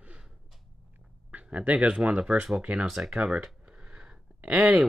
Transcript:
I think it was one of the first volcanoes I covered. Anyway.